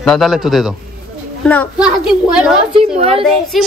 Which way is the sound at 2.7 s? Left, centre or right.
Centre.